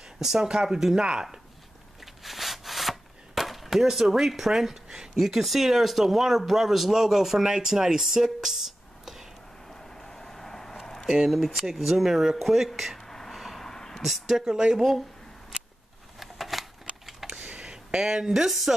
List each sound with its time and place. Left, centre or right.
0.2 s speech: centre
2.2 s wood: centre
9.7 s vehicle: centre
11.1 s speech: centre
13.0 s a sound: centre
13.3 s vehicle: centre
13.7 s a sound: centre
14.0 s speech: centre
14.8 s speech: centre
16.2 s shuffling cards: centre
17.3 s a sound: right
17.6 s a sound: centre
18.5 s speech: centre